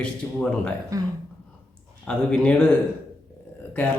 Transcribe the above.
ഉപേക്ഷിച്ച് പോകാനുണ്ടായത്. അത് പിന്നീട് കേരള.